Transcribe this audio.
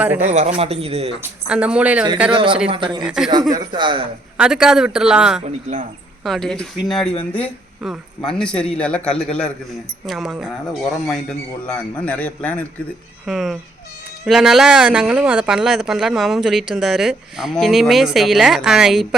போட்டாலும் வர மாட்டேங்குது. அந்த மூலையில் வந்து கருவேப்பிலை செடி இருக்கு பாருங்க. சரி, அந்த இடத்த அதுக்காவது விட்டுறலாம் பண்ணிக்கலாம். அப்படி. வீட்டுக்கு பின்னாடி வந்து மண்ணு சரியில்லை, எல்லாம் கல்லு கல்லா இருக்குதுங்க. ஆமாங்க. அதனால உரம் வாங்கிட்டு வந்து போடலாம். அந்த மாதிரி நிறைய பிளான் இருக்குது. இவ்வளோ நாளாக நாங்களும் அதை பண்ணலாம் இதை பண்ணலாம்னு மாமாவும் சொல்லிட்டு இருந்தாரு. இனிமே செய்யலை. ஆனால் இப்போ.